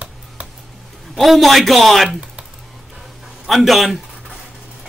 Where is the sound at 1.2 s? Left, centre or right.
Centre.